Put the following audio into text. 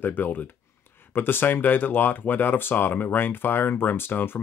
They builded. But the same day that Lot went out of Sodom, it rained fire and brimstone from